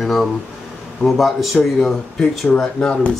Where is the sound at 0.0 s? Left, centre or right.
Centre.